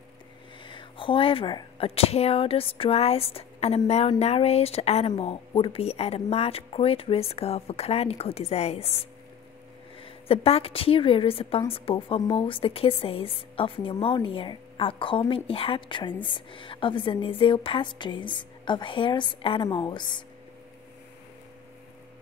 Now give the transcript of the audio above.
However, a chilled, stressed, and malnourished animal would be at a much greater risk of clinical disease. The bacteria responsible for most cases of pneumonia are common inhabitants of the nasal passages of healthy animals.